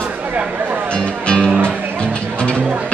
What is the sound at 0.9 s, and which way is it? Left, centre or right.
Music, left.